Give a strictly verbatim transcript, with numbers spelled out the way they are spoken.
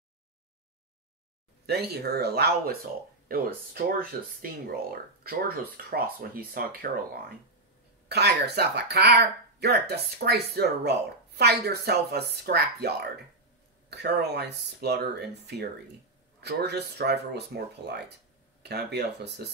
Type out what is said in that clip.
Then he heard a loud whistle. It was George the Steamroller. George was cross when he saw Caroline. Call yourself a car? You're a disgrace to the road. Find yourself a scrapyard. Caroline spluttered in fury. George's driver was more polite. Can I be of assistance?